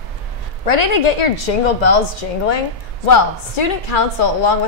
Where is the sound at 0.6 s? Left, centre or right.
Left.